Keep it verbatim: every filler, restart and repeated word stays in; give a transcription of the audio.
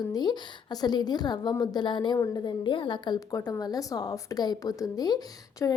అసలు ఇది రవ్వ ముద్దలానే ఉండదండి. అలా కలుపుకోవటం వల్ల సాఫ్ట్గా అయిపోతుంది. చూడండి.